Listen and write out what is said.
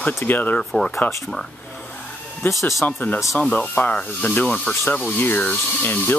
Put together for a customer. This is something that Sunbelt Fire has been doing for several years in